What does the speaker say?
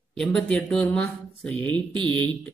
88 வருமா? ஸோ 88.